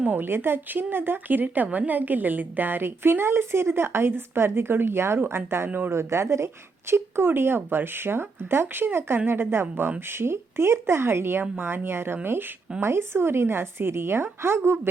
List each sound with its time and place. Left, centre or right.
0.1 s speech: right
5.6 s speech: right
5.9 s speech: right